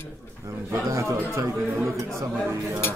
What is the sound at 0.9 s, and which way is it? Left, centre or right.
Speech, right.